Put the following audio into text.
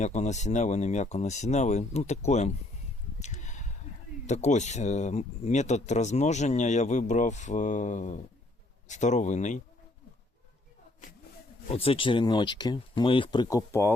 М'яконасінневий, не м'яконасінневий. Ну, такое. Так ось, метод розмноження я вибрав старовинний. Оце череночки. Ми їх прикопали.